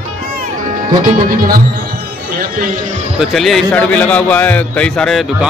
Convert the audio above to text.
कोटि कोटि प्रणाम। तो चलिए इस साइड भी लगा हुआ है कई सारे दुकान।